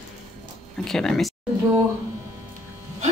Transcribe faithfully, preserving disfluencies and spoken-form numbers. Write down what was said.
Okay, let me see.